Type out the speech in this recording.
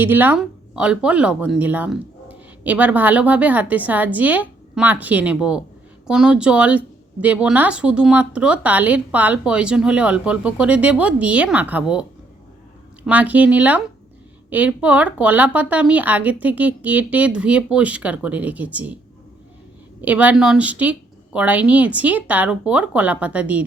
দিলাম, অল্প লবণ দিলাম। এবার ভালোভাবে হাতের সাহায্যে মাখিয়ে নেব। কোনো জল দেব না, শুধুমাত্র তালের পাল প্রয়োজন হলে অল্প অল্প করে দেব, দিয়ে মাখাবো। মাখিয়ে নিলাম। এরপর কলা পাতা আমি আগে থেকে কেটে ধুয়ে পরিষ্কার করে রেখেছি। এবার ননস্টিক কড়াই নিয়েছি, তার উপর কলা পাতা দিয়ে।